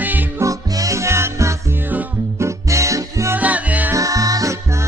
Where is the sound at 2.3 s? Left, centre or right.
Right.